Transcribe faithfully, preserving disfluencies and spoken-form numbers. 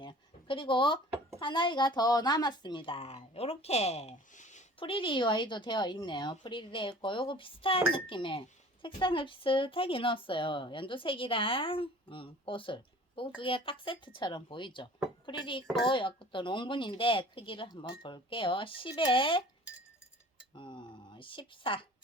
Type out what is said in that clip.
그리고 하나이가 더 남았습니다. 요렇게 프릴이 와이도 되어 있네요. 프릴이 되어 있고 요거 비슷한 느낌의 색상을 비슷하게 넣었어요. 연두색이랑 음, 꽃을 요거 두 개 딱 세트처럼 보이죠. 프릴이 있고 이것도 롱분인데 크기를 한번 볼게요. 십에 어, 십사.